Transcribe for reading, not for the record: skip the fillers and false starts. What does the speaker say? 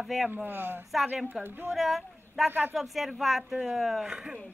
Să avem căldură. Dacă ați observat,